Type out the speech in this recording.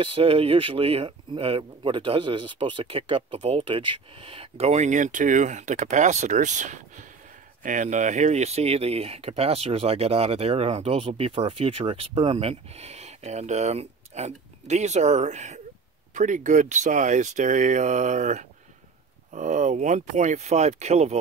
This usually what it does is it's supposed to kick up the voltage going into the capacitors. And here you see the capacitors I got out of there. Those will be for a future experiment. And these are pretty good size. They are 1.5 kilovolts.